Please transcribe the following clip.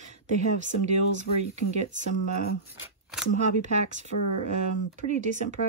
They have some deals where you can get some hobby packs for pretty decent price.